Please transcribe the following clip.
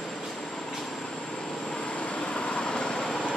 (no speech)